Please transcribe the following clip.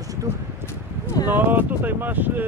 No tutaj masz.